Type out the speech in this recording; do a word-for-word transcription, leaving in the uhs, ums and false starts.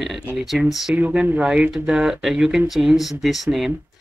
legends. You can write the uh, you can change this name.